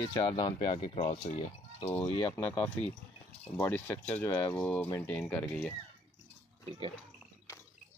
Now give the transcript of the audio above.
ये चार दांत पे आके क्रॉस हुई है, तो ये अपना काफ़ी बॉडी स्ट्रक्चर जो है वो मेंटेन कर गई है, ठीक है।